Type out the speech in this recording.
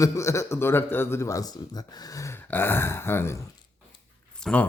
노약자들이 많습니다. 아, 하나님.